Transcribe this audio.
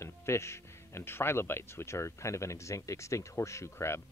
And fish and trilobites, which are kind of an extinct horseshoe crab.